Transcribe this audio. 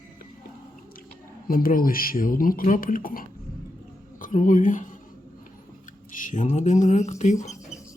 Набрали ще одну крапельку крові. Ще на один реактив.